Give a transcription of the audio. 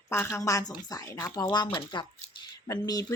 ป้าข้างบ้านสงสัยนะ เพราะว่าเหมือนกับ มันมีพฤ